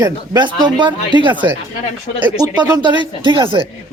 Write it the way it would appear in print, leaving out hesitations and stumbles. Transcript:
Batch number ঠিক আছে, উৎপাদন তারিখ ঠিক আছে।